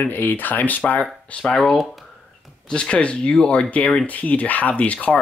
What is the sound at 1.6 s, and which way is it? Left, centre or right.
Speech, centre.